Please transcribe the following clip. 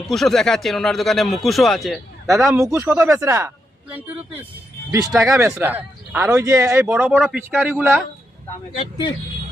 মুখোশও দেখাচ্ছেন, ওনার দোকানে মুখোশও আছে। দাদা, মুখোশ কত বেচরা? 20 rupees. 20 টাকা বেচরা। আর ওই যে এই বড় বড় পিচকারিগুলা? 80।